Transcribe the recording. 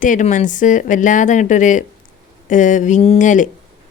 മനസ്സ് വല്ലാതെ അങ്ങോട്ടൊരു വിങ്ങൽ.